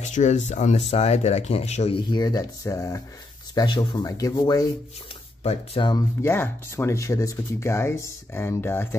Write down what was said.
Extras on the side that I can't show you here that's special for my giveaway. But yeah, just wanted to share this with you guys, and